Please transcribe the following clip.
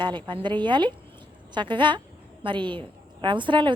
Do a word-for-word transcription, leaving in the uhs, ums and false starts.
పందిరేయాలి చక్కగా. మరి అవసరాలు.